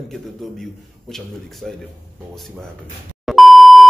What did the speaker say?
Get the W, which I'm really excited, but we'll see what happens.